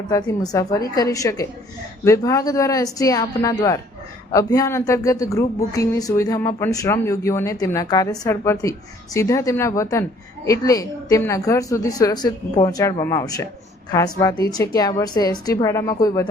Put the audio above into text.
સરળતાથી મુસાફરી કરી શકે. વિભાગ દ્વારા એસટી આપના દ્વાર અભિયાન અંતર્ગત ગ્રુપ બુકિંગની સુવિધામાં પણ શ્રમયોગીઓને તેમના કાર્યસ્થળ પરથી સીધા તેમના વતન એટલે તેમના ઘર સુધી સુરક્ષિત પહોંચાડવામાં આવશે. ખાસ વાત એ છે કે આ વર્ષે એસટી ભાડામાં કોઈ વધારો.